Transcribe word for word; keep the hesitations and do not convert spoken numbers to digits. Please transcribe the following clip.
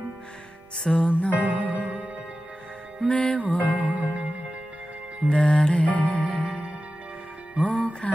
その目を誰もが。